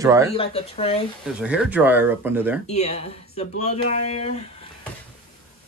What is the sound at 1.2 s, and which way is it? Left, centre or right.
Speech, centre.